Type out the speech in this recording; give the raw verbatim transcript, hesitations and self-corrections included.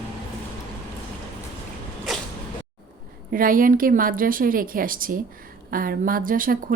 রায়ানকে মাদ্রাসায় রেখে আসছি, আর মাদ্রাসা।